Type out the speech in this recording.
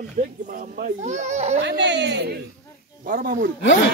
Bhegi maamai. Mara mamuri.